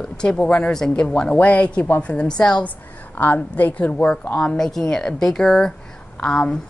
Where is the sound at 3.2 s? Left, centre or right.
Left.